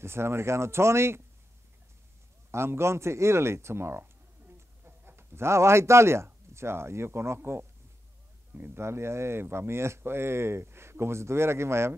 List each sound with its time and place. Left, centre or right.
0.0 s speech: right
2.5 s speech: right
4.0 s a sound: right
8.5 s speech: right